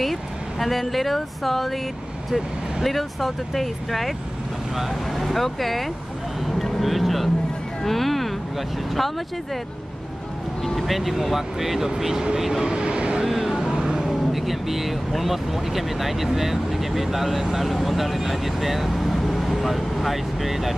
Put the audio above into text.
And then little salt to taste, right? That's right. Okay. Delicious. You guys should try. How much is it? It depending on what grade of fish made of. It can be almost, it can be 90 cents, it can be dollar, dollar, $1.90. But highest grade, I